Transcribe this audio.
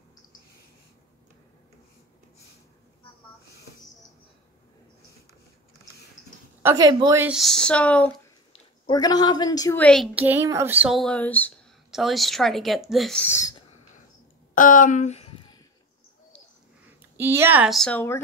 Okay, boys, so we're gonna hop into a game of solos to at least try to get this. Yeah, so we're